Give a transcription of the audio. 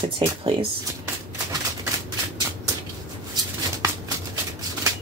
To take place.